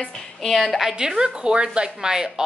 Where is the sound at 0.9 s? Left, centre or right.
Right.